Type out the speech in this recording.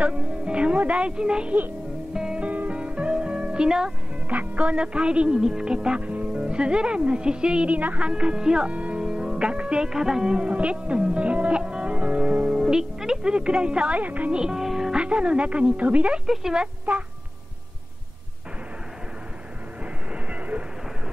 とっても大事な日。昨日学校の帰りに見つけたスズランの刺繍入りのハンカチを学生カバンのポケットに入れて、びっくりするくらい爽やかに朝の中に飛び出してしまった。